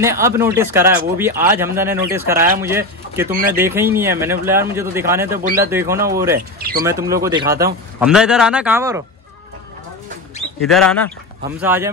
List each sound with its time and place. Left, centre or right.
0.0 s a man's voice: centre
5.4 s speech: right
5.7 s speech: centre
6.3 s speech: right
6.9 s speech: centre
10.6 s speech: centre